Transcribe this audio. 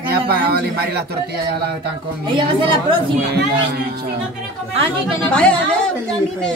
Ya pagado Mari las tortillas, ya las están comiendo. Ella va a ser la próxima. Angie, que no vaya a ver, usted a mí me...